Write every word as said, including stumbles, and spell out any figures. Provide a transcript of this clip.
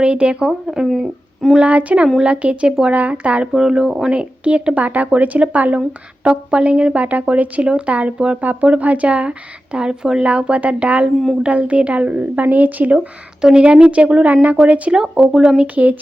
এই দেখো, মূলা আছে না, মূলা কেচে বড়া, তারপর হলো অনেক কি একটা বাটা করেছিল, পালং টক পালংয়ের বাটা করেছিল, তারপর পাঁপড় ভাজা, তারপর লাউ পাতার ডাল, মুগ ডাল দিয়ে ডাল বানিয়েছিল। তো নিরামিষ যেগুলো রান্না করেছিল ওগুলো আমি খেয়েছি।